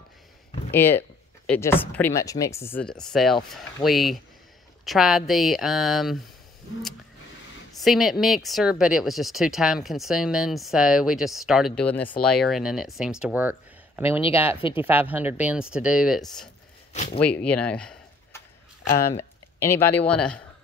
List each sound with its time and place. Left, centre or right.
0.7 s speech: centre
7.7 s speech: centre
16.9 s speech: left
17.2 s speech: centre